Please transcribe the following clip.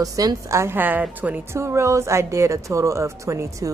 Since I had 22 rows, I did a total of 22